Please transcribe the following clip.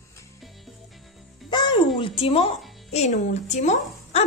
Da ultimo, in ultimo,